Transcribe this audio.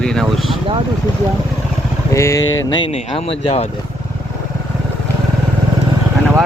Green house. એ નહીં નહીં, આમ જ જવા દે. અને.